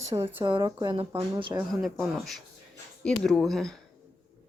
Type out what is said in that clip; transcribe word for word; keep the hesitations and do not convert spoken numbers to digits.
Але цього року я, напевно, вже його не поношу. І друге.